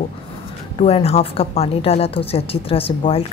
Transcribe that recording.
2.5 cup पानी डाला था, उसे अच्छी तरह से बॉईल।